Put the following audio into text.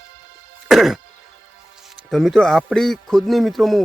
તો મિત્રો, આપણી ખુદની મિત્રો હું.